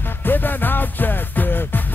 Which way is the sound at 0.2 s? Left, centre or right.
Left.